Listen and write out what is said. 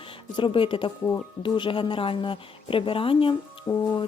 Зробити таку дуже генеральне прибирання у